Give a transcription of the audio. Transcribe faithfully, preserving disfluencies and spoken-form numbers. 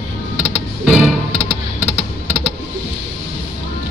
(no speech)